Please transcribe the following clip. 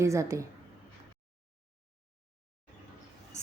जाते.